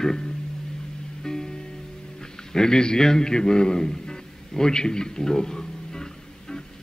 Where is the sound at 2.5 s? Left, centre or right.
Left.